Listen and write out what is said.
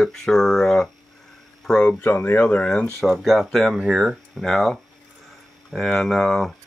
Or probes on the other end, so I've got them here now, and